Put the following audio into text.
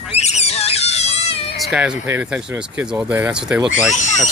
This guy hasn't paid attention to his kids all day. That's what they look like. That's